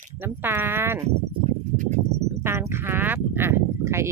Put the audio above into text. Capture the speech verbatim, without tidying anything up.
น้ำตาล น้ำตาลครับ อ่ะ ใคร